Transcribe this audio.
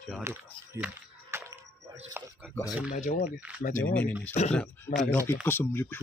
यार ये कसम, मैं जाऊँ आगे? मैं जाऊँ? नहीं, नहीं, नहीं, अल्लाह की कसम, मुझे कुछ।